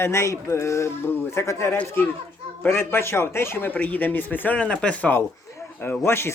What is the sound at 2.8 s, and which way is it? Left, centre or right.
Speech, left.